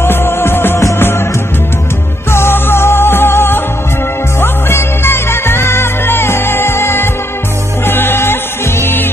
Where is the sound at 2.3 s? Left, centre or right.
Left.